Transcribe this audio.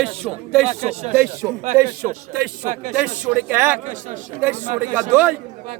2300 2300 2300 2300 2300 টাকা এক, 2300 টাকা দুই।